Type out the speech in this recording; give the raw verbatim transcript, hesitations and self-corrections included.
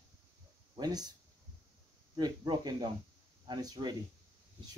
When it's break, broken down and it's ready, it should.